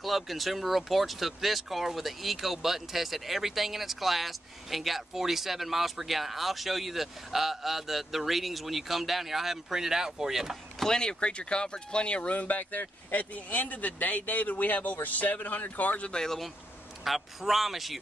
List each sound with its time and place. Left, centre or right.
0.0 s speech: centre
10.8 s speech: centre
12.4 s speech: left
16.1 s speech: centre
17.0 s speech: centre